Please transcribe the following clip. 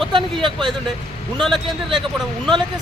మొత్తానికి ఇవ్వకపోయేది ఉండే. ఉన్నోళ్ళకేంది లేకపోవడం, ఉన్నోళ్ళకే.